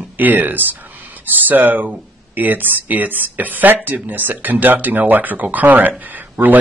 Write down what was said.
is. So its effectiveness at conducting an electrical current